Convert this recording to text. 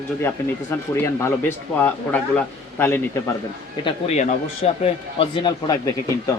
যদি আপনি নিতে চান কোরিয়ান ভালো বেস্ট প্রোডাক্টগুলো, তাহলে নিতে পারবেন। এটা কোরিয়ান, অবশ্যই আপনি অরিজিনাল প্রোডাক্ট দেখে কিনতে হবে।